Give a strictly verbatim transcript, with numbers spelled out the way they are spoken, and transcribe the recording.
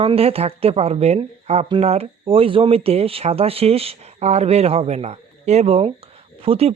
সন্দেহে থাকতে পারবেন আপনার ওই জমিতে সাদা শীষ আর বের হবে না এবং ফুতি।